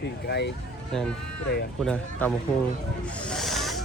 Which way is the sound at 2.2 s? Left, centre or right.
Centre.